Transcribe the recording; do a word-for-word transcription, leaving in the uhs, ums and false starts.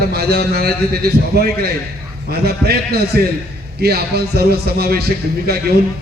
माझ्यावर नाराजी त्याची स्वाभाविक राहील. माझा प्रयत्न असेल की आपण सर्व समावेशक भूमिका घेऊन.